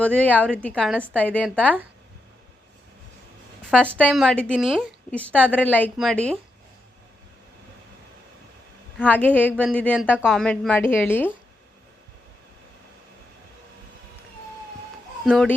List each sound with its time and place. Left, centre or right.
0.0 s a woman's voice: centre
1.1 s speech: centre
3.7 s a woman's voice: centre
9.0 s speech: centre
15.2 s a child's voice: centre